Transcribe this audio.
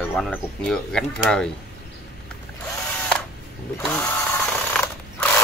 Của anh là cục nhựa gắn rời. Không biết.